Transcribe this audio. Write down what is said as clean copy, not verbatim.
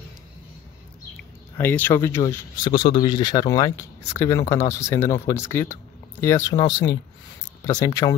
Aí este é o vídeo de hoje. Se você gostou do vídeo, deixar um like, se inscrever no canal se você ainda não for inscrito e acionar o sininho para sempre tiver um